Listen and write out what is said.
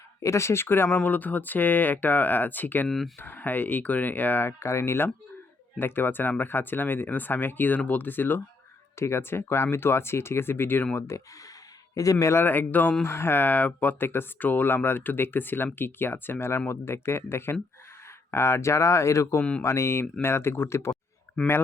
এটা শেষ করে আমরা মূলত হচ্ছে একটা চিকেন এই করে কারে নিলাম। দেখতে পাচ্ছেন আমরা খাচ্ছিলাম। সামিয়া কী যেন বলতেছিল, ঠিক আছে, কয় আমি তো আছি, ঠিক আছে, ভিডিওর মধ্যে। এই যে মেলার একদম প্রত্যেকটা স্টল আমরা একটু দেখতেছিলাম কি কি আছে মেলার মধ্যে, দেখেন। আর যারা এরকম মানে মেলাতে ঘুরতে মেলা।